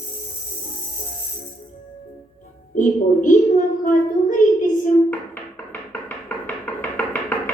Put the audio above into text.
І побігла в хату грітися.